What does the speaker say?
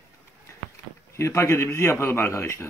Şimdi paketimizi yapalım arkadaşlar.